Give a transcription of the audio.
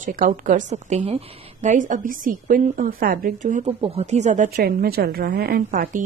Checkout कर सकते हैं। गाइज अभी सीक्वेंट फैब्रिक जो है वो बहुत ही ज़्यादा ट्रेंड में चल रहा है एंड पार्टी।